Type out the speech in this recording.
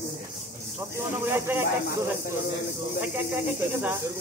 সব মনে করি একটা একটা।